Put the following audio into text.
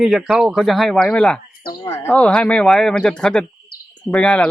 นี่จะเขาจะให้ไหวไหมล่ะ เออให้ไม่ไหวมันจะเขาจะ เป็นไงล่ะ?